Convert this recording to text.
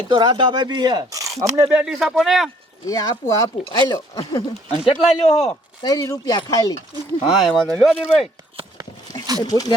તો રાધા ભાભી હે, અમને બે ડીશ આપો ને. એ આપું આપું, આલો. અને કેટલા લ્યો હો? 30 રૂપિયા ખાલી. હા, એ વાંધો નહીં. લ્યો ધીરભાઈ. એ.